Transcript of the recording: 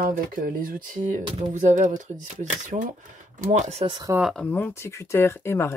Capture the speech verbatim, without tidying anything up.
Avec les outils dont vous avez à votre disposition. Moi, ça sera mon petit cutter et ma